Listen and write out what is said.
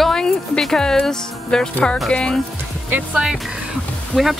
Going because there's parking. It's like we have to